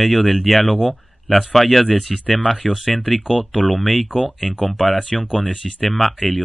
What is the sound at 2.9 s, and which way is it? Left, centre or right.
Speech, left.